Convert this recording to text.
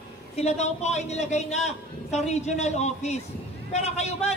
Sila daw po ay nilagay na sa regional office. Pero kayo ba,